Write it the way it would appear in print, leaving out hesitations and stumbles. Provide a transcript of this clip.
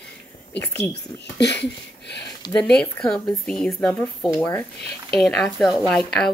Excuse me. The next competency is number 4, and I felt like I